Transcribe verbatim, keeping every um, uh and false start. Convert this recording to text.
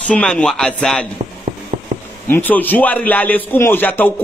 Asumani wa Azali. Mtsojua rilale siku moja.